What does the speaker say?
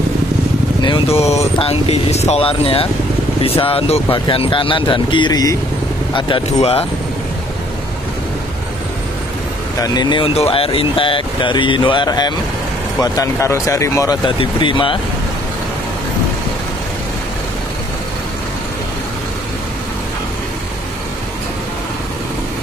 Ini untuk tangki solarnya bisa untuk bagian kanan dan kiri ada dua. Dan ini untuk air intake dari Hino RM buatan karoseri Morodadi Prima.